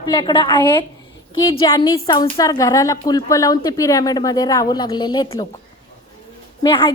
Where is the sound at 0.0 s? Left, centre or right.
Centre.